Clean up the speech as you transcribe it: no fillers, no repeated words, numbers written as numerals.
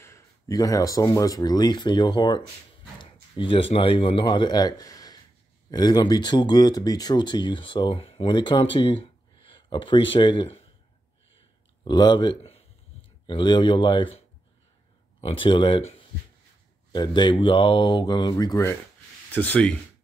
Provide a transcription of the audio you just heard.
You're going to have so much relief in your heart. You're just not even going to know how to act. And it's going to be too good to be true to you. So when it comes to you, appreciate it, love it, and live your life until that day we all going to regret to see.